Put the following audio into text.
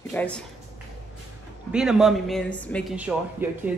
You guys, being a mommy means making sure your kids